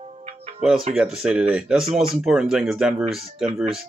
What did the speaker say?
What else we got to say today? That's the most important thing is Denver's.